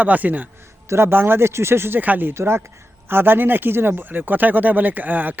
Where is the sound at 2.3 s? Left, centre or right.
Right.